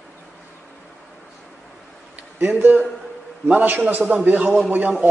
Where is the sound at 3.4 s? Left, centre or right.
Right.